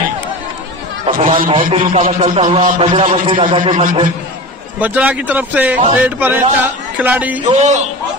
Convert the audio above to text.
फिलहाल बहुत ही मुकाबला चलता हुआ बजरा वर्सेस राजा के मध्य। बजरा की तरफ से रेड पर है खिलाड़ी।